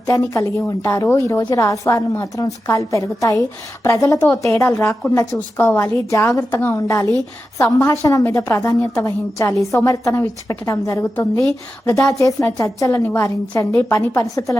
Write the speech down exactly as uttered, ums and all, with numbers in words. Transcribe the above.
కలిగి ఉంటారు. ఈ రోజు రాశివారు మాత్రం సుఖాలు పెరుగుతాయి. ప్రజలతో తేడాలు రాకుండా చూసుకోవాలి. జాగ్రత్తగా ఉండాలి. సంభాషణ మీద ప్రాధాన్యత వహించాలి. సోమరితనం విడిచిపెట్టడం జరుగుతుంది. వృధా చేసిన చర్చలను నివారించండి. పని పరిస్థితుల.